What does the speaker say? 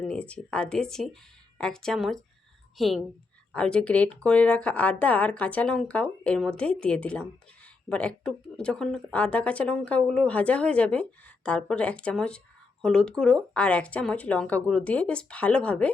নিয়েছি। আর দিয়েছি 1 চামচ হিং। আর যে গ্রেট করে রাখা আদা আর কাঁচা লঙ্কাও এর মধ্যে দিয়ে দিলাম। এবার একটু যখন আদা কাঁচা লঙ্কাগুলো ভাজা হয়ে যাবে, তারপর 1 চামচ হলুদ গুঁড়ো আর 1 চামচ লঙ্কা গুঁড়ো দিয়ে বেশ ভালোভাবে।